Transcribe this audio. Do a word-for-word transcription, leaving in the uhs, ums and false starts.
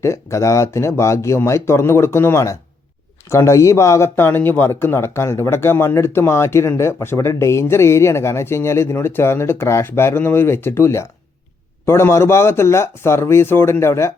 ഗതാഗതത്തിന് ഭാഗികമായി തുറന്നു കൊടുക്കുന്നതുമാണ്. കണ്ടോ, ഈ ഭാഗത്താണ് ഇനി വർക്ക് നടക്കാനുള്ളത്. ഇവിടെയൊക്കെ മണ്ണെടുത്ത് മാറ്റിയിട്ടുണ്ട്. പക്ഷെ ഇവിടെ ഡേഞ്ചർ ഏരിയ ആണ്. കാരണം വെച്ച് കഴിഞ്ഞാൽ ഇതിനോട് ചേർന്നിട്ട് ക്രാഷ് ബാരിയർ ഒന്നും അവർ വെച്ചിട്ടുമില്ല. ഇപ്പോൾ ഇവിടെ മറുഭാഗത്തുള്ള സർവീസ് റോഡിന്റെ അവിടെ.